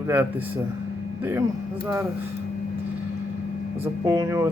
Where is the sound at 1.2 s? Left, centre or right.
Centre.